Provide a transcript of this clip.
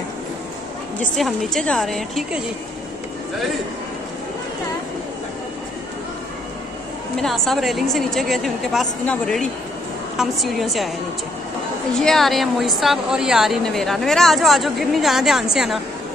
जिससे हम नीचे जा रहे हैं। ठीक है जी। मेरा साहब रेलिंग से नीचे गए थे, उनके पास ना वो रेडी, हम सीढ़ियों से आए हैं नीचे। ये आ रहे हैं मोहित साहब और ये आ रही नवेरा। नवेरा आ जाओ आ जाओ, गिर नहीं जाना, ध्यान से आना।